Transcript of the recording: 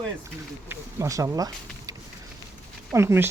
মাশাআল্লাহ, অনেক মিষ্টি।